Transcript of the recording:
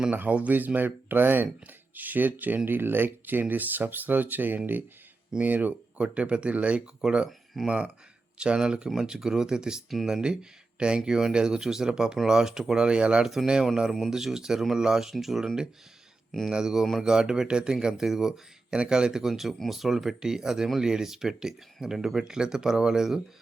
మన how is my train share చేయండి, like చేయండి, సబ్స్క్రైబ్ చేయండి. మీరు కొట్టే ప్రతి లైక్ కూడా మా ఛానల్కి మంచి గ్రోత్ అయితే ఇస్తుందండి. Thank you అండి. అదిగో చూసారా, పాపం లాస్ట్ కూడా ఎలాడుతూనే ఉన్నారు. ముందు చూస్తారు, మళ్ళీ లాస్ట్ చూడండి. అదిగో మన గార్డు పెట్టి అయితే ఇంకంత. ఇదిగో వెనకాలైతే కొంచెం ముసలోళ్ళు పెట్టి, అదేమో లేడీస్ పెట్టి, రెండు పెట్టెలు అయితే పర్వాలేదు.